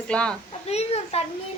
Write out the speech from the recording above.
இருக்கலாம். அப்படின்னு தண்ணி.